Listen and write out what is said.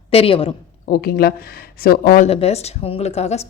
தெரிய வரும். ஓகேங்களா? So all the best உங்களுக்காக.